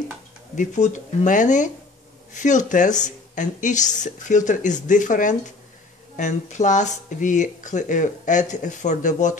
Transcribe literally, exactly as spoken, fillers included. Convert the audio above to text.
We put many filters and each filter is different, and plus we uh, add for the water.